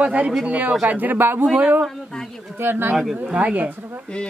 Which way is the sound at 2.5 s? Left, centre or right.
Right.